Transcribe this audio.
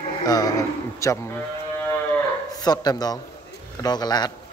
ចិញ្ចឹមសុទ្ធតែម្ដងកដកឡាត។